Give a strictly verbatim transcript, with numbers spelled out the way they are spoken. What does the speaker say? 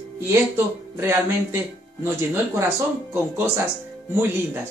Y esto realmente nos llenó el corazón con cosas muy lindas.